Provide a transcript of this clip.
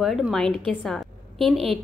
Word mind के साथ। इन